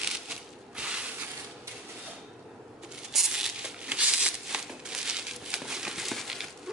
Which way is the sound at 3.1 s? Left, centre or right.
Centre.